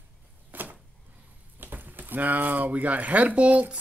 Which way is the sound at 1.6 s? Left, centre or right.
Right.